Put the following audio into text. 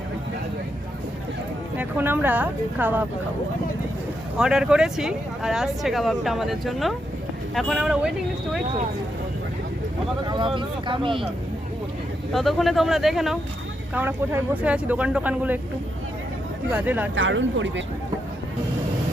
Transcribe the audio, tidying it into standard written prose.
এখন আমরা কাবাব খাবো, অর্ডার করেছি আর আসছে কাবাবটা আমাদের জন্য। এখন আমরা ওয়েটিং লিস্টে ওয়েট করছি। Kebab is coming. ততক্ষণে তোমরা দেখে নাও আমরা কোথায় বসে আছি, দোকান টোকানগুলো একটু কি বাজে লাগছে। দারুণ পরিবেশ।